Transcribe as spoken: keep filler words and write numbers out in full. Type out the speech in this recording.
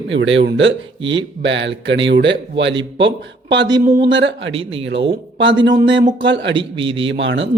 ഇവിടെയുണ്ട്. ഈ ബാൽക്കണിയുടെ വലിപ്പം പതിമൂന്നര അടി നീളവും പതിനൊന്നേ മുക്കാൽ അടി വീതിയുമാണ്.